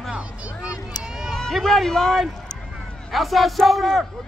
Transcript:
Get ready, line. Outside shoulder.